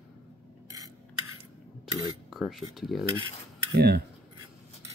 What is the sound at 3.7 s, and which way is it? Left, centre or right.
Speech, right.